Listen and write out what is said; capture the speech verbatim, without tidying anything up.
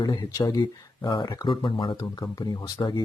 ವೇಳೆ ಹೆಚ್ಚಾಗಿ ರೆಕ್ರೂಟ್ಮೆಂಟ್ ಮಾಡುತ್ತೆ ಒಂದು ಕಂಪನಿ ಹೊಸದಾಗಿ.